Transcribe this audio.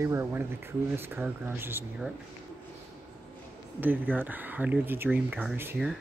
We're at one of the coolest car garages in Europe. They've got hundreds of dream cars here.